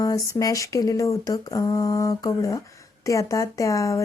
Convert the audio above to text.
Smash केलेलं होतं कवळं, ते आता त्यावर.